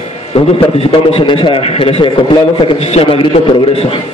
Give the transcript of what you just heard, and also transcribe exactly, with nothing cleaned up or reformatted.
Nosotros participamos en, esa, en ese acoplado. Esta canción se llama Grito Progreso.